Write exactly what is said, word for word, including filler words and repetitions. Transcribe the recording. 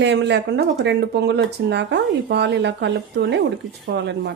ఏమి లేకుండా ఒక రెండు పొంగులు వచ్చిందాక ఈ పాలు ఇలా కలుపుతూనే ఉడికించుకోవాలన్నమాట.